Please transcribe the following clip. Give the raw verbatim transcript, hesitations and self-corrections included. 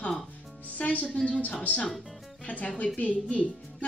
好，三十分钟朝上，它才会变硬。那。